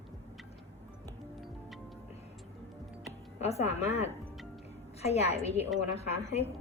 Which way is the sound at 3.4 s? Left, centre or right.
Left.